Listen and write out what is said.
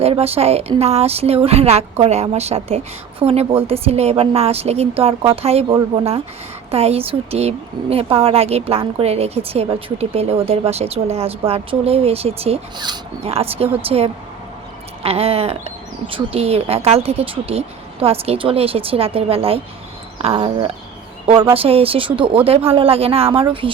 ওদের বাসায় না আসলে ওরা রাগ করে আমার সাথে। ফোনে বলতেছিল এবার না আসলে কিন্তু আর কথাই বলবো না। তাই ছুটি পাওয়ার আগেই প্ল্যান করে রেখেছি এবার ছুটি পেলে ওদের বাসায় চলে আসবো। আর চলেও এসেছি। আজকে হচ্ছে ছুটি, কাল থেকে ছুটি, তো আজকেই চলে এসেছি রাতের বেলায়। আর ওর বাসায় এসে শুধু ওদের ভালো লাগে না, আমারও।